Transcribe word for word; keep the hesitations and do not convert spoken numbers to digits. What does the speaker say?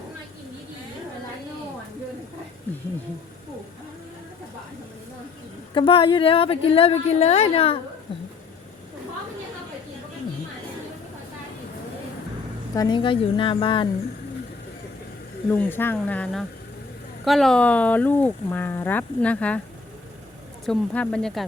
มากินดีๆเวลานอนเดินไป ปลูกสบายทำไมนอนกิน ก็บอกอยู่เดี๋ยวว่าไปกินเลยไปกินเลยเนาะ เพราะมันยังเอาไปกินปกติหมาที่ไม่ค่อยกล้ากินเลย ตอนนี้ก็อยู่หน้าบ้าน ลุงช่างนะคะเนาะ ก็รอลูกมารับนะคะ ชมภาพบรรยากาศ